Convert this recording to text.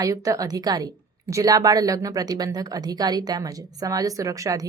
આયુક્ત અધિકારી, જિલ્લા બાળ લગ્ન પ્રતિબંધક અધિકારી તેમજ સમાજ સુરક્ષા.